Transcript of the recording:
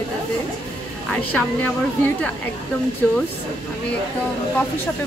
আর সামনে আমার ভিউটা একদম জোস। আমি একদম কফি শপে।